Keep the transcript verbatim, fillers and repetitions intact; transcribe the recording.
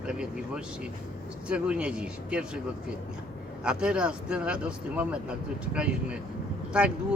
Sprawiedliwości, szczególnie dziś, pierwszego kwietnia. A teraz ten radosny moment, na który czekaliśmy tak długo.